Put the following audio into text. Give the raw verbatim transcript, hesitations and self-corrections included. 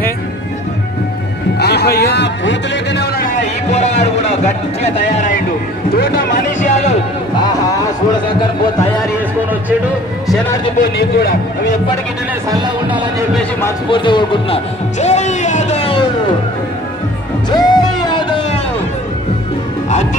है। పోతులేకనే ఉన్నాడు ఈ పోరగాడు కూడా గట్టిగా తయారైండు. తోట మనీష్ యాదవ్ ఆహా చూడ చక్కని పో తయారు చేసుకొని వచ్చాడు. శనార్థి పో నీకు కూడా నువ్వు ఎప్పటికీ చల్లగా ఉండాలని చెప్పేసి మనస్ఫూర్తిగా కోరుకుంటున్నా. జై యాదవ్, జై యాదవ్. అతి.